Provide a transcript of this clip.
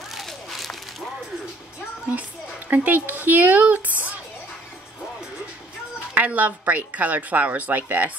Aren't they cute? I love bright colored flowers like this.